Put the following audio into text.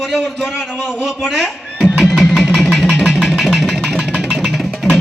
ஒரே ஒரு ஜோரா நம்ம போனேன்.